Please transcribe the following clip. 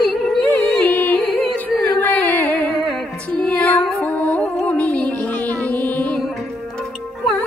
女只为救父命。